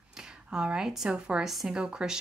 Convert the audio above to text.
All right, so for a single crochet.